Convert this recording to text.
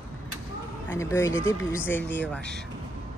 Hani böyle de bir özelliği var.